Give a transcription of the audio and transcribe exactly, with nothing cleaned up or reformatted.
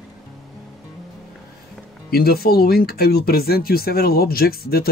In the following, I will present you several objects that